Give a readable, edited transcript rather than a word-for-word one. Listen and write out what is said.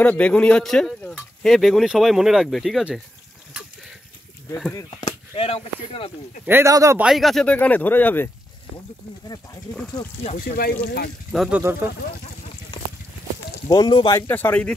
বেগুনি হচ্ছে, হে বেগুনি সবাই মনে রাখবে, ঠিক আছে? এই দাও দাও, বাইক আছে তো এখানে, ধরে যাবে। ধর তো, ধর তো। বন্ধু বাইকটা সরিয়ে।